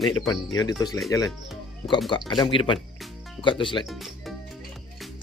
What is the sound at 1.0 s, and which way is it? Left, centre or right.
Speech, centre.